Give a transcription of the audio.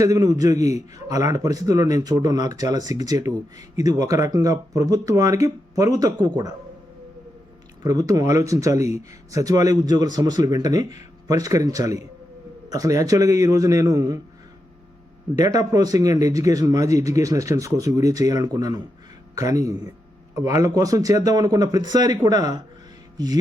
చదివిన ఉద్యోగి అలాంటి పరిస్థితుల్లో నేను చూడడం నాకు చాలా సిగ్గుచేటు. ఇది ఒక రకంగా ప్రభుత్వానికి పరువు తక్కువ కూడా. ప్రభుత్వం ఆలోచించాలి, సచివాలయ ఉద్యోగుల సమస్యలు వెంటనే పరిష్కరించాలి. అసలు యాక్చువల్గా ఈరోజు నేను data processing and education మాజీ ఎడ్యుకేషన్ అసిస్టెంట్స్ కోసం వీడియో చేయాలనుకున్నాను. కానీ వాళ్ళ కోసం చేద్దాం అనుకున్న ప్రతిసారి కూడా.